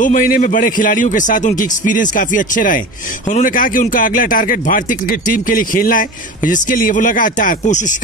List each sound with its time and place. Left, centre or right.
0.0 s speech: left